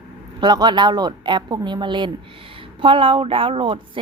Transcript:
เราก็ดาวน์โหลดแอปพวกนี้มาเล่น พอเราดาวน์โหลดเส